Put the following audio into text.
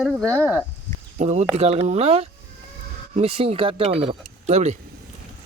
இருக்குது. இதை ஊற்றி கலக்கணும்னா மிஸ்ஸிங் கரெக்டாக வந்துடும். எப்படி?